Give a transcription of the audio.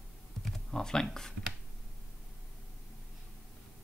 Half length.